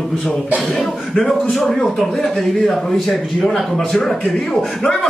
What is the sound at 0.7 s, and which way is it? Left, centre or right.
A man's voice, centre.